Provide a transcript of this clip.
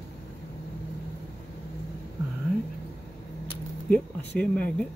All right. Yep, I see a magnet.